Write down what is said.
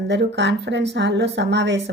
అందరూ కాన్ఫరెన్స్ హాల్లో సమావేశం.